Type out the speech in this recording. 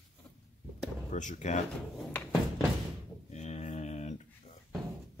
Pressure cap. And